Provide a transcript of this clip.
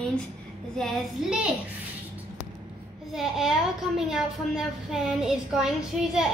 There's lift. The air coming out from the fan is going through the